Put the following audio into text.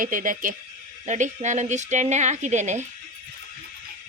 ಆಯಿತು ಇದಕ್ಕೆ. ನೋಡಿ, ನಾನೊಂದಿಷ್ಟು ಎಣ್ಣೆ ಹಾಕಿದ್ದೇನೆ.